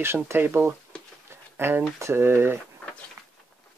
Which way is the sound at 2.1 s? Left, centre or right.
Right.